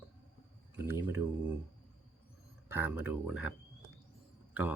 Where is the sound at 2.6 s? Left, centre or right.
Centre.